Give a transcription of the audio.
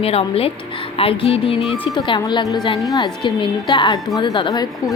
Omelette আর ঘি নিয়ে নিয়েছি। তো কেমন লাগলো জানিও আজকের মেনুটা। আর তোমাদের দাদাভাই খুবই